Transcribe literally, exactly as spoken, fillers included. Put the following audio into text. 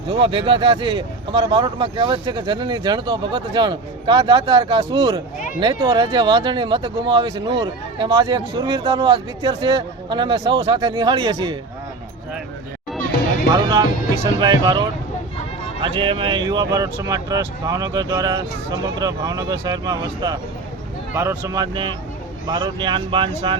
જોવા ભેગા થયા છે. અમારા બારોટમાં કહેવત છે કે જનની જણ તો ભગત જણ, કા દાતાર કા સૂર, નહીં તો રજે વાંજણી મત ગુમાવીશ નૂર. એમ આજે એક સુરવીરતાનું આજ પિક્ચર છે અને અમે સૌ સાથે નિહાળીએ છીએ. મારું નામ કિશનભાઈ બારોટ. આજે અમે યુવા બારોટ સમાજ ટ્રસ્ટ ભાવનગર દ્વારા સમગ્ર ભાવનગર શહેરમાં વસતા બારોટ સમાજને બારોટની આન બાન શાન.